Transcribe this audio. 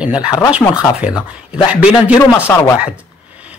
الحراش منخفضة. إذا حبينا نديرو مسار واحد.